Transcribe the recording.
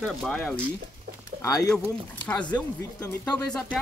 Baia ali. Aí eu vou fazer um vídeo também, talvez até.